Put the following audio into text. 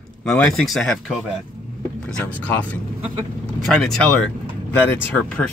My wife thinks I have COVID because I was coughing. I'm trying to tell her that it's her